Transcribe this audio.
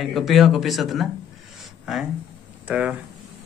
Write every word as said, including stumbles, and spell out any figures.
ᱠᱚᱯᱤ ᱦᱚᱸ ᱠᱚᱯᱤ ᱥᱟᱹᱛ ᱮᱱᱟ᱾ ᱦᱮᱸ, ᱛᱚ।